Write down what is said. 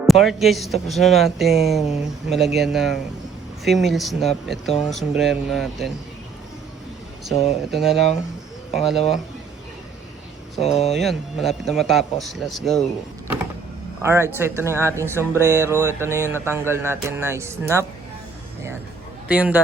Alright guys, tapos na natin malagyan ng female snap itong sombrero natin. So, ito na lang, pangalawa. So, yun, malapit na matapos. Let's go. Alright, so ito na yung ating sombrero. Ito na yung natanggal natin na snap. Ayan. Ito yung